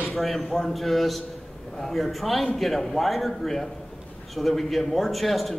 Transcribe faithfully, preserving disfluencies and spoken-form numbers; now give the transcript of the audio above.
Is very important to us. Uh, we are trying to get a wider grip so that we can get more chest.